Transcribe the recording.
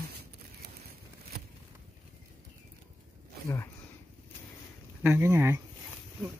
Rồi. Đây cả nhà.